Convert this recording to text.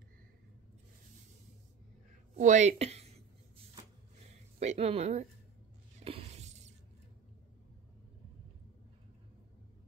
Wait. Wait one moment.